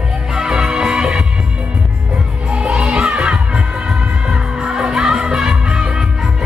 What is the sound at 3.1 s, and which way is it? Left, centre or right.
Crowd, centre.